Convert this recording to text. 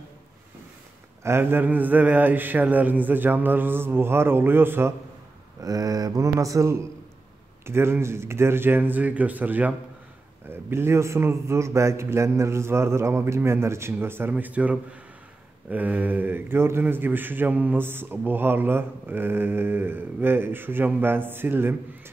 Evlerinizde veya iş yerlerinizde camlarınız buhar oluyorsa bunu nasıl gidereceğinizi göstereceğim. Biliyorsunuzdur, belki bilenleriniz vardır ama bilmeyenler için göstermek istiyorum. Gördüğünüz gibi şu camımız buharlı ve şu camı ben sildim.